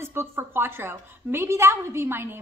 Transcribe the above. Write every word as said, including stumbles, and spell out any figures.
Book for Quattro. Maybe that would be my name.